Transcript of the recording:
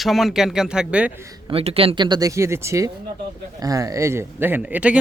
সমান can can থাকবে। আমি একটু ক্যান ক্যানটা দেখিয়ে দিচ্ছি। হ্যাঁ, এই যে দেখেন, এটা।